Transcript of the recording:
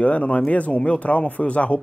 Ano, não é mesmo? O meu trauma foi usar roupa.